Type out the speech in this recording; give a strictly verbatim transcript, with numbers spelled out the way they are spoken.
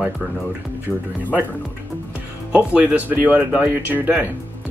Micronode if you were doing a micronode. Hopefully this video added value to your day.